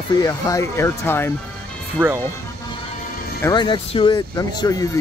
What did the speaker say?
A high airtime thrill. And right next to it, let me show you the